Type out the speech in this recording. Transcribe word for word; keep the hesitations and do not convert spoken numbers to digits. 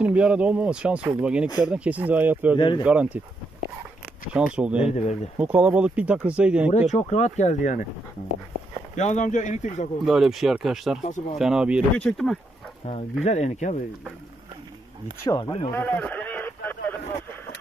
Bir arada olmaması şans oldu. Bak eniklerden kesin zayiat verdi. Verdi. Garanti. Şans oldu yani. Verdi verdi. Bu kalabalık bir takılsaydı enikler. Buraya çok rahat geldi yani. Yalnız amca enik de güzel oldu. Böyle bir şey arkadaşlar. Nasıl bağlı? Fena bir yeri. Video çekti mi? Ha, güzel enik abi. Yetişiyorlar değil mi orada?